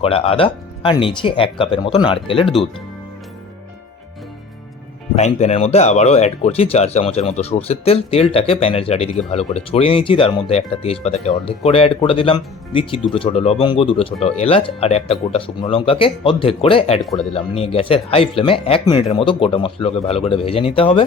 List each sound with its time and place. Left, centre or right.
0.0 s speech: centre
5.1 s speech: left